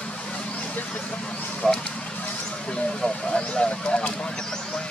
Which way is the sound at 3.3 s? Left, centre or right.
Left.